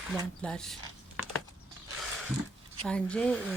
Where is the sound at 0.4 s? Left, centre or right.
Centre.